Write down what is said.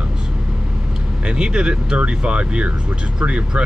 And he did it in 35 years, which is pretty impressive.